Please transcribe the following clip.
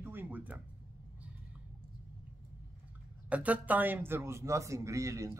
Doing with them? At that time, there was nothing really in